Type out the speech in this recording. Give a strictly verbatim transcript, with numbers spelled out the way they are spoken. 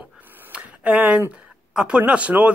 And I put nuts in all.